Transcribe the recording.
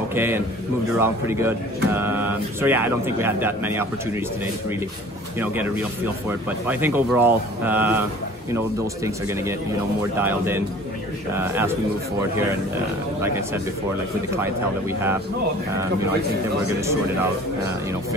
Okay and moved around pretty good. So yeah, I don't think we had that many opportunities today to really get a real feel for it. But I think overall, those things are going to get more dialed in as we move forward here. And like I said before, like with the clientele that we have, I think that we're going to sort it out.